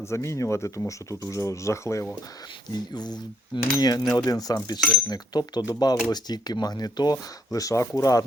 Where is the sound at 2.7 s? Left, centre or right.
Left.